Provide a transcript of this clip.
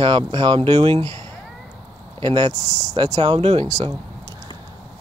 How I'm doing, and that's how I'm doing. So.